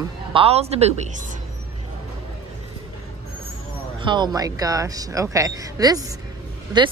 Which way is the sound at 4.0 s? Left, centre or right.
Centre.